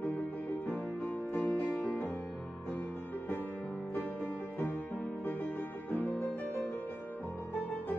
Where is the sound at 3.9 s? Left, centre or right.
Left.